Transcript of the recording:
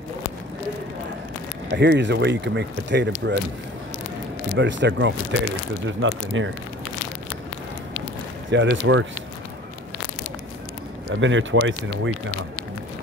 I hear there's a way you can make potato bread. You better start growing potatoes because there's nothing here. See how this works? I've been here twice in a week now.